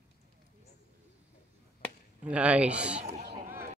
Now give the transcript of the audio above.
Nice.